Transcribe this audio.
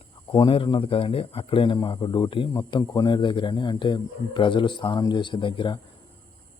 కోనేరు ఉన్నది కదండి, అక్కడేనే మాకు డ్యూటీ. మొత్తం కోనేరు దగ్గరనే, అంటే ప్రజలు స్నానం చేసే దగ్గర.